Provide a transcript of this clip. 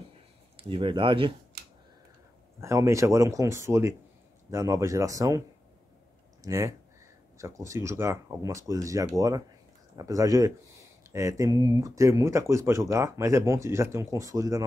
De verdade. Realmente agora é um console da nova geração, né? Já consigo jogar algumas coisas de agora. Apesar de ter muita coisa para jogar, mas é bom já ter um console da nova.